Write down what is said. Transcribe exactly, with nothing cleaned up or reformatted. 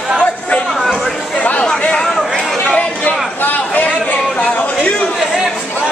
Work, baby. Kyle, hand game, Kyle, hand game, Kyle. Use the hips.